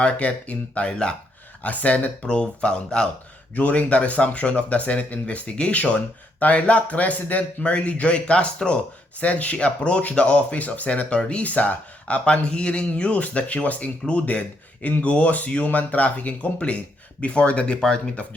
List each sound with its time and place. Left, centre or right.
0.0 s speech: left